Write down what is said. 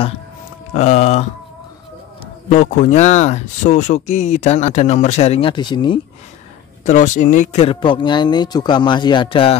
logonya Suzuki dan ada nomor serinya di sini. Terus ini gearboxnya ini juga masih ada.